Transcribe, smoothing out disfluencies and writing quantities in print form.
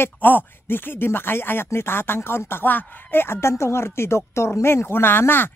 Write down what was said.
Oh, di makayayat ni tatang kaon takwa. Eh, addan to nga ti doktor men, kunana.